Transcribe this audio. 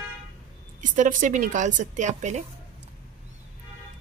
इस तरफ से भी निकाल सकते हैं आप पहले।